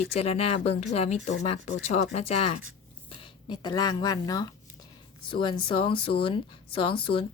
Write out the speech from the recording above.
พิจารณาเบิ่งเทื่อมีตัวมักตัวชอบนะจ้า ในตารางวันเนาะ ส่วน 20 20